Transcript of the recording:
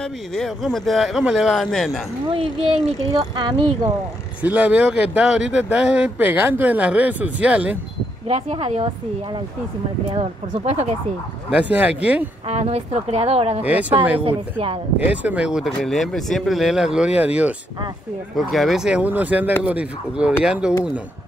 Video, ¿cómo le va, nena? Muy bien, mi querido amigo. Sí la veo que está ahorita, está pegando en las redes sociales. Gracias a Dios, sí, al Altísimo, al Creador. Por supuesto que sí. ¿Gracias a quién? A nuestro Creador, a nuestro Padre Eso me gusta. Celestial. Eso me gusta, que siempre le dé la gloria a Dios. Así es. Porque a veces uno se anda gloriando uno.